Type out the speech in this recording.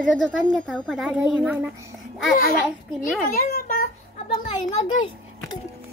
Dodotan nggak tahu padahal ini enak. Ada es krimnya. Kalian apa nggak enak guys?